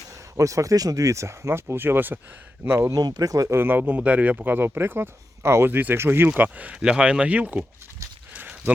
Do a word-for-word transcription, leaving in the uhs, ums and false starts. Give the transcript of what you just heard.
Ось фактично дивіться, у нас вийшло на одному приклад, на одному дереві я показав приклад. А, ось дивіться, якщо гілка лягає на гілку, за